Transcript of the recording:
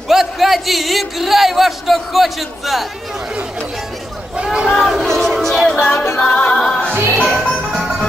Подходи, играй во что хочется!